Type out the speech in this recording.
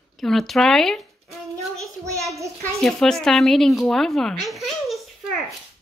You wanna try it? I know it's way I just kind It's your first time eating guava. I'm cutting this first.